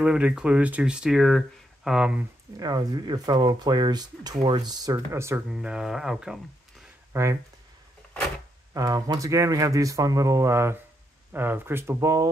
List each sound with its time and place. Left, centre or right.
0.0 s speech: centre
1.9 s speech: centre
2.6 s speech: right
5.1 s speech: right
5.5 s speech: centre
7.1 s speech: right
8.7 s speech: right
11.3 s speech: right